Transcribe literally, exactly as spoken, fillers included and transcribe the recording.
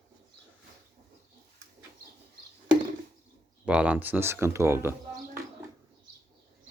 Bağlantısında sıkıntı oldu.